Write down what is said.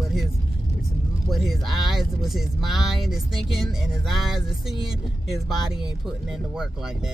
What his eyes, what his mind is thinking and his eyes are seeing, his body ain't putting in the work like that.